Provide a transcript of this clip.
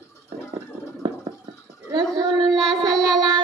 रसूलुल्लाह सल्लल्लाहु।